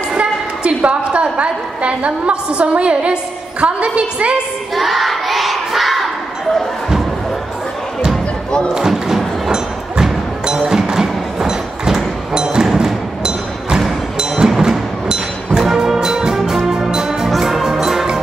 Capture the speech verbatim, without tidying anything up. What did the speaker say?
Tilbake til arbeid. Det er enda masse som må gjøres. Kan det fikses? Ja, det kan!